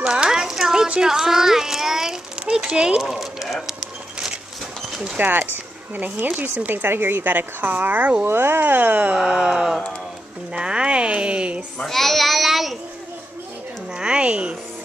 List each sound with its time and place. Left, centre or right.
0.0 s a sound: centre
3.0 s a sound: centre
5.1 s a woman's voice: right
5.4 s speech: right
6.0 s a woman's voice: right
6.7 s a woman's voice: right
8.3 s a woman's voice: right
9.1 s a sound: centre
10.5 s speech: centre
11.8 s a child's voice: centre
13.9 s speech: centre